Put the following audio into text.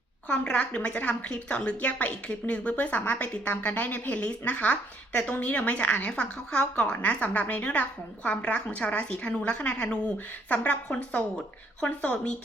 ความรักเดี๋ยวไมค์จะทำคลิปเจาะลึกแยกไปอีกคลิปหนึ่งเพื่อนๆสามารถไปติดตามกันได้ใน playlist นะคะ แต่ตรงนี้เดี๋ยวไมค์จะอ่านให้ฟังคร่าวๆก่อนนะสำหรับในเรื่องราวของความรักของชาวราศีธนูลัคนาธนูสำหรับคนโสด คนโสดมี